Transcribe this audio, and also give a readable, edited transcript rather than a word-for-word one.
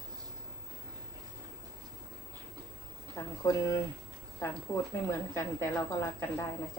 ต่างคน ต่างพูดไม่เหมือนกัน แต่เราก็รักกันได้นะจ๊ะ